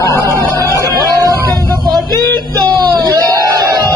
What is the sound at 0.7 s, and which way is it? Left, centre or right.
Music, left.